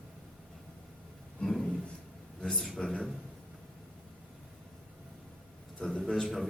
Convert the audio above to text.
No nic. No jesteś pewien? Wtedy będziesz miał.